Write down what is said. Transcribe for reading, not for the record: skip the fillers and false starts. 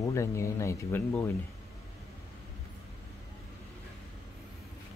Lên như thế này thì vẫn bôi này.